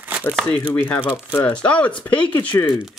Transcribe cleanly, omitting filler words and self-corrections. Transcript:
Let's see who we have up first. Oh, it's Pikachu!